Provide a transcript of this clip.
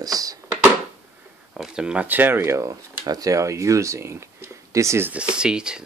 Of the material that they are using. This is the seat.